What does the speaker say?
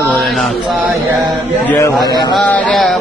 Bholenath, Jai Bholenath.